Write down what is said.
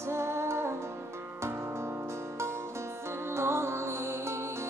It's lonely.